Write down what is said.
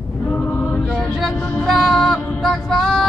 Kdože tu trávu tak zvá?